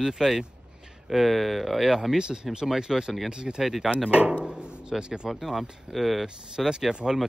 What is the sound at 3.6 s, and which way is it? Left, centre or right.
Speech, centre.